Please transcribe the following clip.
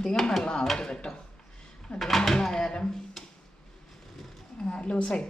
അധികം വെള്ളം ആവരുത് കേട്ടോ. അധികം വെള്ളമായാലും ലൂസായി.